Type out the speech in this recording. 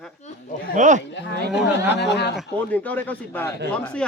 โอ้ โปรหนึ่ง 990 บาท พร้อมเสื้อ